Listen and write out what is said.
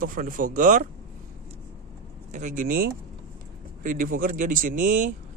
Untuk front defogger ya kayak gini. Rear defogger dia di sini.